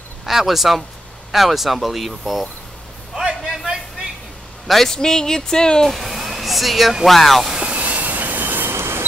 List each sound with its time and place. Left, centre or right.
0.2 s speech: centre
3.2 s a sound: centre
4.6 s speech: centre
5.9 s speech: centre
7.4 s vehicle: centre
7.7 s train: right
8.7 s a sound: right